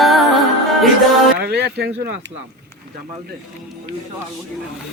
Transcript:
হৃদয়। তারা লইয়া টেনশন আসলাম, জামাল দে, ওই উঠতে পারবো কিনা।